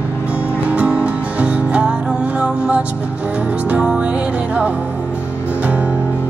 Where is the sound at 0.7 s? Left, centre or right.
Centre.